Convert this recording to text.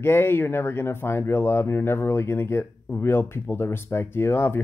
Gay, you're never going to find real love, and you're never really going to get real people to respect you. If you're